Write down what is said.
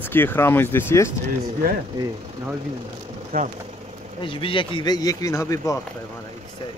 Храмы здесь есть? Там. Yek.